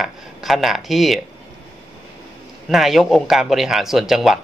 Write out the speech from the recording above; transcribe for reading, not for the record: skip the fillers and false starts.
ขณะที่ นายกองค์การบริหารส่วนจังหวัด